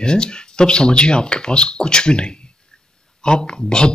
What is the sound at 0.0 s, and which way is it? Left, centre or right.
Speech, centre.